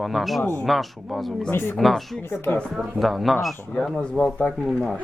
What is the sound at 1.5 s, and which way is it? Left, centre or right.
Speech, left.